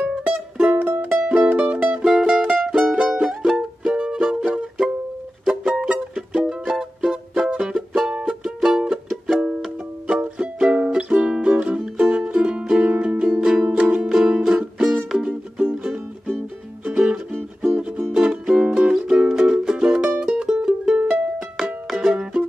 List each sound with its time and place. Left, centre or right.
0.2 s music: right
0.7 s music: right
1.2 s music: centre
2.0 s music: centre
3.8 s music: centre
7.3 s music: centre
10.0 s music: right
20.1 s music: right